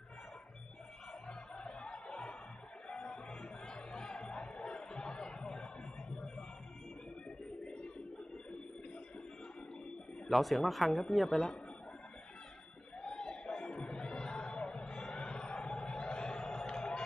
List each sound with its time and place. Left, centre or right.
1.2 s music: centre
7.6 s a sound: centre
10.2 s speech: centre
13.0 s music: centre